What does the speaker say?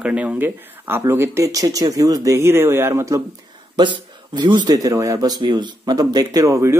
करने होंगे। आप लोग इतने अच्छे अच्छे व्यूज दे ही रहे हो यार, मतलब बस व्यूज देते रहो यार, बस व्यूज मतलब देखते रहो वीडियो।